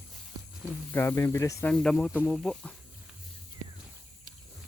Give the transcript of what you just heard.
Grabe ang bilis ng damo tumubo.